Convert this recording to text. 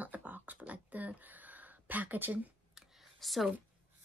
Not the box, but like the packaging. So.